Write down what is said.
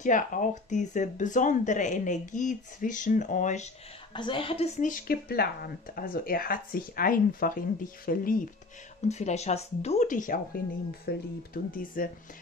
Ja auch diese besondere Energie zwischen euch. Also er hat es nicht geplant. Also er hat sich einfach in dich verliebt. Und vielleicht hast du dich auch in ihn verliebt. Und diese